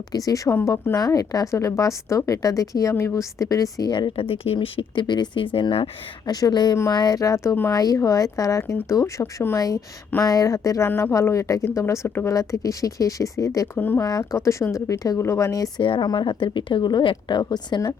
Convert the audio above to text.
কিছুই সম্ভব না, এটা আসলে বাস্তব। এটা দেখেই আমি বুঝতে পেরেছি আর এটা দেখেই আমি শিখতে পেরেছি যে না, আসলে মায়েরা তো মাই হয়, তারা কিন্তু সবসময় মায়ের হাতের রান্না ভালো, এটা কিন্তু আমরা ছোটোবেলা থেকে শিখে এসেছি। দেখুন মা কত সুন্দর পিঠাগুলো বানিয়েছে আর আমার হাতের পিঠাগুলো একটাও হচ্ছে না।